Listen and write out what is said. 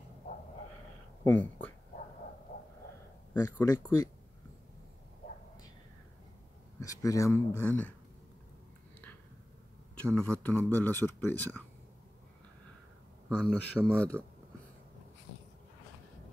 Comunque, eccole qui. Speriamo bene. Ci hanno fatto una bella sorpresa. Hanno sciamato.